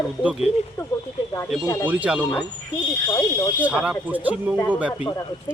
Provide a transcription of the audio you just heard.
উদ্যোগে এবং পরিচালনায় সারা পশ্চিমবঙ্গব্যাপী।